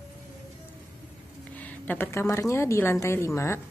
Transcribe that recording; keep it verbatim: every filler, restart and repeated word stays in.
Dapat kamarnya di lantai lima.